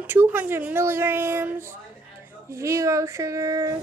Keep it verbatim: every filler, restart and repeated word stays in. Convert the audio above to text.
two hundred milligrams, zero sugar.